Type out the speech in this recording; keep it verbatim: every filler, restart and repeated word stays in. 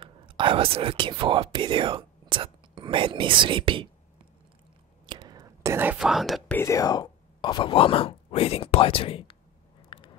I was looking for a video that made me sleepy. Then I found a video of a woman reading poetry.